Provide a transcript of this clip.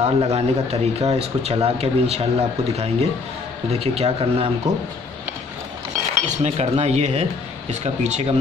तार लगाने का तरीका इसको चला के अभी इंशाल्लाह आपको दिखाएंगे। तो देखिए क्या करना है हमको, इसमें करना ये है, इसका पीछे का।